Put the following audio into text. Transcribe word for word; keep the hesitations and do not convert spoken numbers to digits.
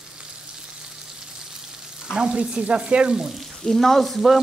Não precisa ser muito. E nós vamos